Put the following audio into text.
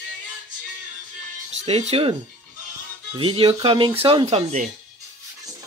Stay tuned. Video coming soon someday.